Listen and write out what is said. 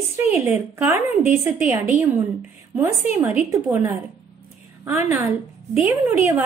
இஸ்ரவேலர் கானான் தேசத்தை அடையும் முன் மோசே மரித்து போனார். ஆனால் தேவனுடைய